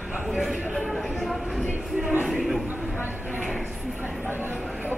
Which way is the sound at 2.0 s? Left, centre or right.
Right.